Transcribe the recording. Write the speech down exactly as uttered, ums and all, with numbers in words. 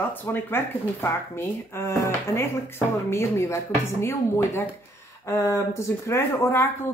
Want ik werk er niet vaak mee. Uh, en eigenlijk zal er meer mee werken, want het is een heel mooi deck. Uh, het is een kruidenorakel.